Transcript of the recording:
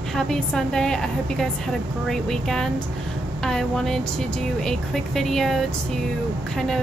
Happy Sunday. I hope you guys had a great weekend. I wanted to do a quick video to kind of